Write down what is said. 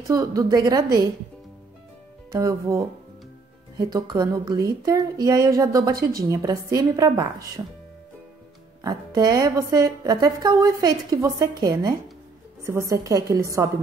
Do degradê. Então, eu vou retocando o glitter e aí eu já dou batidinha pra cima e pra baixo. Até ficar o efeito que você quer, né? Se você quer que ele sobe.